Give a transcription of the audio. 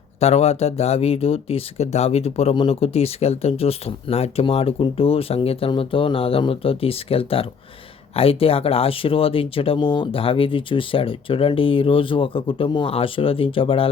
తర్వాత దావీదుపురమునకు తీసుకెళ్తాం చూస్తాం. నాట్యం ఆడుకుంటూ సంగీతములతో నాదములతో తీసుకెళ్తారు. అయితే అక్కడ ఆశీర్వదించడము దావీదు చూశాడు. చూడండి, ఈరోజు ఒక కుటుంబం ఆశీర్వదించబడాలి.